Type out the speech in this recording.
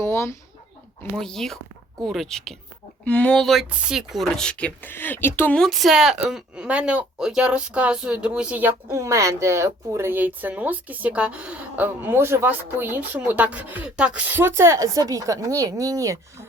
Моїх курочки. Молодці курочки. І тому це мене, я розказую, друзі, як у мене кури яйценоскість, яка може вас по-іншому. Так, що це за бійка? Ні, ні, ні.